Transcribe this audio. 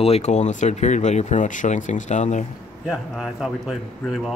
A late goal in the third period, but you're pretty much shutting things down there. Yeah, I thought we played really well.